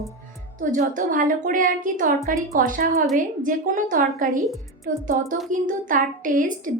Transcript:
তো যত ভালো করে আর কি তরকারি কষা হবে, যে কোনো তরকারি, তো তত কিন্তু তার টেস্ট।